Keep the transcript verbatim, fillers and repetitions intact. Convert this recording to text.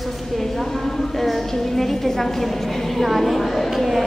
Sospesa, eh, che viene ripresa anche nel Quirinale, che